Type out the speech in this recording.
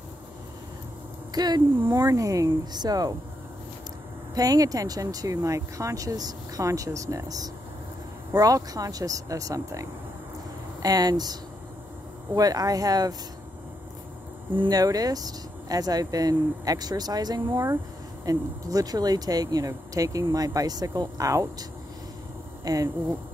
Good morning. So, paying attention to my conscious consciousness. We're all conscious of something. And what I have noticed as I've been exercising more and literally taking my bicycle out and